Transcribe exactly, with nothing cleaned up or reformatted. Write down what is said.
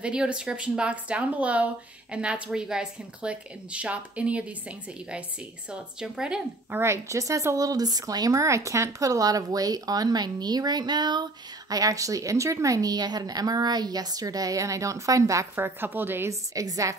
Video description box down below, and that's where you guys can click and shop any of these things that you guys see. So let's jump right in. All right, just as a little disclaimer, I can't put a lot of weight on my knee right now. I actually injured my knee. I had an M R I yesterday and I don't find back for a couple days exactly.